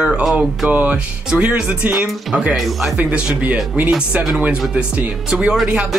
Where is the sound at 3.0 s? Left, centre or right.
Centre.